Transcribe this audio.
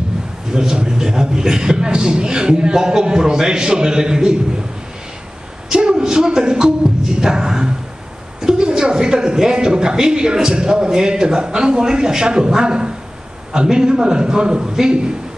Diversamente abile, un po' compromesso nell'equilibrio. C'era una sorta di complicità e tutti facevano finta di niente, non capivi che non c'entrava niente, ma non volevi lasciarlo male. Almeno io me la ricordo così.